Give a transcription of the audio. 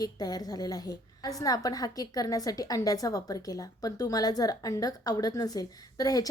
Cake तयार झालेला आहे. आज ना आपण हा केक करण्यासाठी अंड्याचा वापर केला, पण तुम्हाला जर अंड आवडत नसेल तर ह्याच्या